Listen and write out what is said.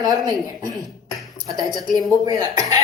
नाही आहे. आता याच्यात लिंबू पिळणार.